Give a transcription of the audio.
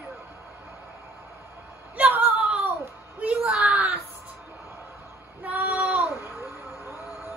No! We lost! No!